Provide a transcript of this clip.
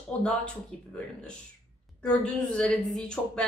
O da çok iyi bir bölümdür. Gördüğünüz üzere diziyi çok beğendim.